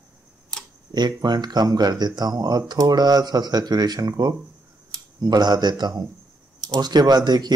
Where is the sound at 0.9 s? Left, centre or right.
Right.